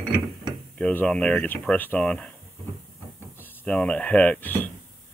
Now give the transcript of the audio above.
Goes on there, gets pressed on, sits down on that hex.